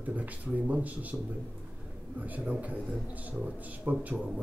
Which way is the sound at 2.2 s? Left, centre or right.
Right.